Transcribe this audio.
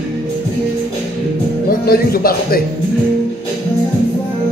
No use tobacco.